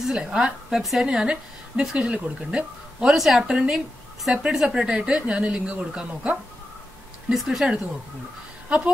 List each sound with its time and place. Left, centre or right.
0.0 s a woman's voice: centre
1.2 s a woman's voice: centre
3.2 s a woman's voice: centre
7.3 s a woman's voice: centre
8.6 s speech: right